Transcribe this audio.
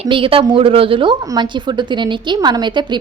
మిగతా 3 రోజులు మంచి ఫుడ్ తిననీకి మనమైతే.